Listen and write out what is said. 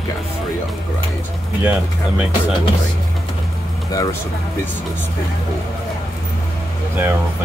Get a free upgrade. Yeah, that makes sense. There are some business people. They are.